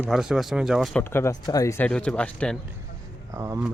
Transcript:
ভারত সেবাশ্রমে যাওয়ার শর্টকাট রাস্তা, আর এই সাইড হচ্ছে বাস স্ট্যান্ড। আমরা।